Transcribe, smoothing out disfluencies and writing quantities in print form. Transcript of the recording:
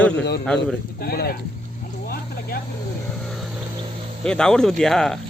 ஏய், தவறு பத்தியா?